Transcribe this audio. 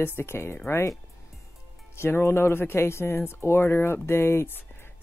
Sophisticated, right? General notifications, order updates,